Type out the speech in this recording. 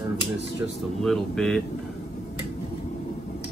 Curve this just a little bit.